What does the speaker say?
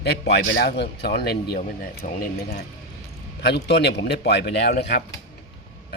ได้ปล่อยไปแล้วซ้อนเลนเดียวไม่ได้สองเลนไม่ได้ พระทุกต้นเนี่ยผมได้ปล่อยไปแล้วนะครับ